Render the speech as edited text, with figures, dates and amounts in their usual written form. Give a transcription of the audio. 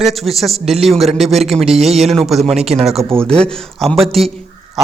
Versus Delhi இவங்க ரெண்டு பேருக்கும் இடையே 7:30 மணிக்கு நடக்க போகுது. 50.